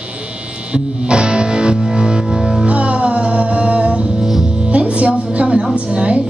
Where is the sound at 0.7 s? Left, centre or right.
Right.